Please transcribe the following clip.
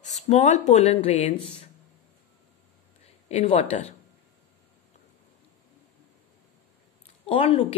Small pollen grains in water. On looking